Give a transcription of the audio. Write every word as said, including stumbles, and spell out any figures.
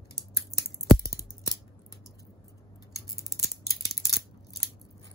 (no speech)